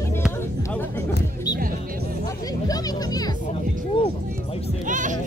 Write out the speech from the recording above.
Toby, come here.